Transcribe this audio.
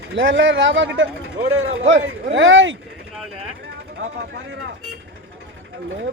లే లే రాబా గిట్ట. ఏయ్!